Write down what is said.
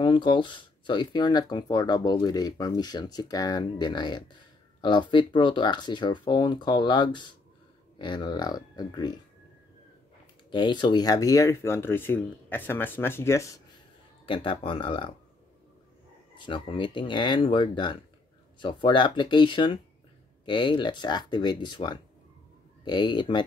Phone calls. So if you're not comfortable with the permissions, you can deny it. Allow FitPro to access your phone call logs and allow, agree. Okay, so we have here, if you want to receive SMS messages, you can tap on allow. It's now committing and we're done. So for the application, okay, let's activate this one. Okay, it might